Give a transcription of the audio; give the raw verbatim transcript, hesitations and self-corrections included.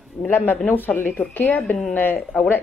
لما بنوصل لتركيا بن أوراق.